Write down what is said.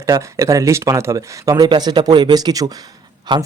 একটা এখানে লিস্ট বানাতে হবে। তো আমরা এই প্যাসেজটা পড়ে বেশ কিছু।